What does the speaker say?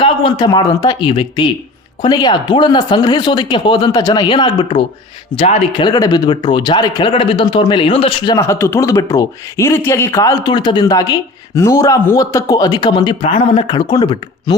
ಆಗುವಂತೆ ಮಾಡಿದಂಥ ಈ ವ್ಯಕ್ತಿ. ಕೊನೆಗೆ ಆ ಧೂಳನ್ನು ಸಂಗ್ರಹಿಸೋದಕ್ಕೆ ಹೋದಂಥ ಜನ ಏನಾಗ್ಬಿಟ್ರು? ಜಾರಿ ಕೆಳಗಡೆ ಬಿದ್ದುಬಿಟ್ರು. ಜಾರಿ ಕೆಳಗಡೆ ಬಿದ್ದಂಥವ್ರ ಮೇಲೆ ಇನ್ನೊಂದಷ್ಟು ಜನ ಹತ್ತು ತುಳಿದು ಬಿಟ್ರು. ಈ ರೀತಿಯಾಗಿ ಕಾಲು ತುಳಿತದಿಂದಾಗಿ 130ಕ್ಕೂ ಅಧಿಕ ಮಂದಿ ಪ್ರಾಣವನ್ನು ಕಳ್ಕೊಂಡು ಬಿಟ್ರು.